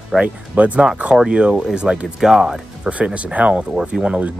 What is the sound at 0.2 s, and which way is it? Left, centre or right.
Speech, right.